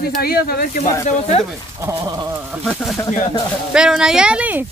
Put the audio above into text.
Isaías, a ver qué más te va a hacer. Pero Nayeli.